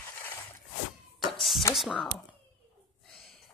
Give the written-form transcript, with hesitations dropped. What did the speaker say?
Just so small.